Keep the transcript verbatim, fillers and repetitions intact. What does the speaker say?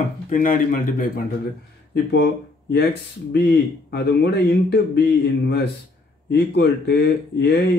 பின்னாடி மல்டிப்ளை பண்ணுறது. இப்போது எக்ஸ்பி அது கூட into B inverse equal to A.